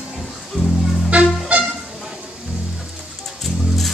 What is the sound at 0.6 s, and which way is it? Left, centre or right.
Speech, left.